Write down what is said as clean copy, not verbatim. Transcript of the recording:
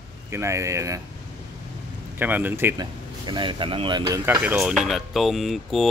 Cái này thì chắc là nướng thịt này. Cái này khả năng là nướng các cái đồ như là tôm, cua.